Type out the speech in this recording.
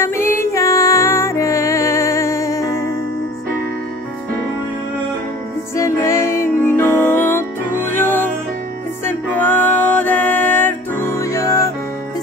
Millares. Es el reino tuyo, es el poder tuyo.